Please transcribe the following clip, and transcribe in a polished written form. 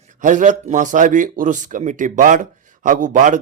ಹಜರತ್ ಮಾಸಾಬಿ ಉರುಸ್ committee ಬಾಡ್ ಹಾಗೂ ಬಾಡ್.